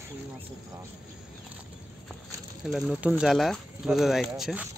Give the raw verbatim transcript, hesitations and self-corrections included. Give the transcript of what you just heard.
এগুলো নতুন জ্বালা বোঝা যাচ্ছে।